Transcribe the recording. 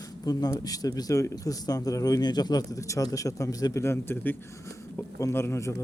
Bunlar işte bize hırslandılar, oynayacaklar dedik. Çağdaş Atan bize bilen dedik. Onların hocaları.